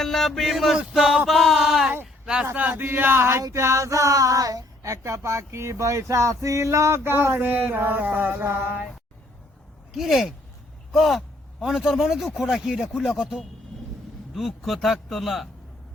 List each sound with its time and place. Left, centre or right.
0.0 s speech: centre
2.2 s speech: centre
2.6 s speech: right
7.0 s speech: right
9.9 s speech: centre